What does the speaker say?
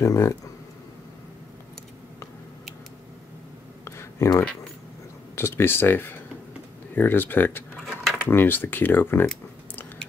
Shim it. You know what? Just to be safe, here it is picked. I'm going to use the key to open it.